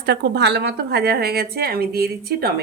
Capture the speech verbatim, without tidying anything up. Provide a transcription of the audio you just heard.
খুব ভালো মতো ভাজা হয়ে গেছে, আমি দিয়ে দিচ্ছি টমেটো।